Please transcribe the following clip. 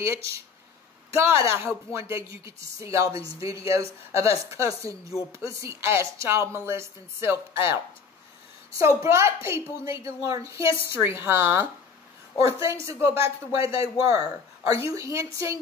Bitch. God, I hope one day you get to see all these videos of us cussing your pussy ass child molesting self out. So black people need to learn history, huh? Or things will go back the way they were. Are you hinting?